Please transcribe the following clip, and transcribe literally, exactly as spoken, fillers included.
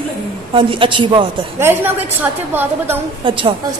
हाँ जी, अच्छी बात है। गाइस, मैं आपको एक सच बात बताऊं? अच्छा।